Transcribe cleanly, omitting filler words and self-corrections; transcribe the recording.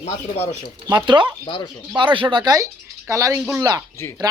মাত্র 1200। মাত্র 1200। 1200 টাকায় কালারিং গুল্লা। জি।